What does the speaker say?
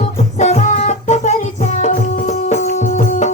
సమాప్తపరిచావు.